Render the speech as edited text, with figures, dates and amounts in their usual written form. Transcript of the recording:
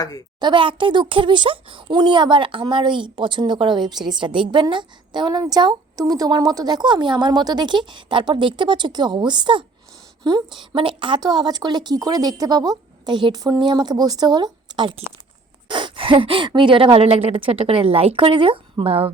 তবে একটাই দুঃখের বিষয়, উনি আবার আমার ওই পছন্দ করা ওয়েব সিরিজটা দেখবেন না। তাই বললাম যাও তুমি তোমার মতো দেখো, আমি আমার মতো দেখি। তারপর দেখতে পাচ্ছ কী অবস্থা, মানে এত আওয়াজ করলে কি করে দেখতে পাবো, তাই হেডফোন নিয়ে আমাকে বসতে হলো আর কি। ভিডিওটা ভালো লাগলে একটা ছোট্ট করে লাইক করে দিও। বা।